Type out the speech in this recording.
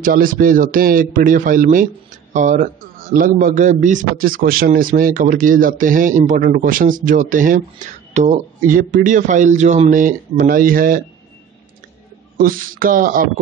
40 page होते हैं एक PDF file में और लगभग 20-25 क्वेश्चन इसमें कवर किए जाते हैं, इंपॉर्टेंट क्वेश्चंस जो होते हैं। तो ये PDF file जो हमने बनाई है उसका आपको।